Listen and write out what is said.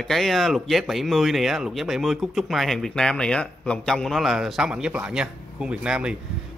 Cái lục giác 70 này á, lục giác 70 cúc trúc mai hàng Việt Nam này á, lòng trong của nó là 6 mảnh ghép lại nha. Khuôn Việt Nam thì.